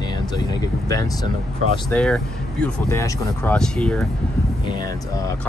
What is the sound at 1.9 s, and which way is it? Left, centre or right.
Speech, centre.